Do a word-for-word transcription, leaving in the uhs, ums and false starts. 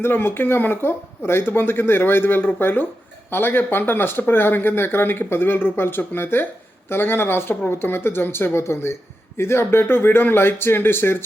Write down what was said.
ఇందులో ముఖ్యంగా మనకు రైతు బంధు కింద ఇరవై ఐదు వేల రూపాయలు, అలాగే పంట నష్టపరిహారం కింద ఎకరానికి పదివేల రూపాయల చొప్పున అయితే తెలంగాణ రాష్ట్ర ప్రభుత్వం అయితే జమ చేయబోతుంది. ఇది అప్డేటు. వీడియోను లైక్ చేయండి, షేర్.